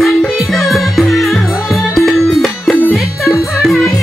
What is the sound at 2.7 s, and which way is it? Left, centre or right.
Music, left.